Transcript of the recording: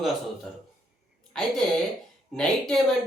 చదువుతారు. అయితే night time అంటే.